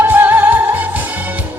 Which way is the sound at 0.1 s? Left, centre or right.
Right.